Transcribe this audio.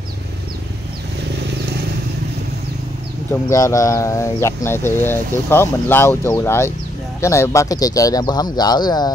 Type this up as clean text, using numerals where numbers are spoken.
Nói chung ra là gạch này thì chịu khó mình lau chùi lại. Cái này ba cái chày chày này bữa hổm gỡ.